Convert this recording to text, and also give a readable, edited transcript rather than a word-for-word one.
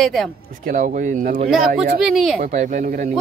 हम। इसके अलावा कोई नल वगैरह कुछ भी नहीं है, कोई पाइपलाइन वगैरह नहीं।